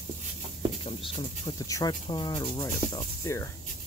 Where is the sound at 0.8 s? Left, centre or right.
Left.